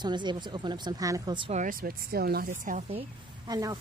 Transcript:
One was able to open up some panicles for us, but still not as healthy. And now